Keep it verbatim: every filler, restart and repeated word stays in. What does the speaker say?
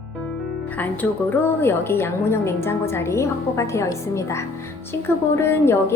안쪽으로 여기 양문형 냉장고 자리 확보가 되어 있습니다. 싱크볼은 여기.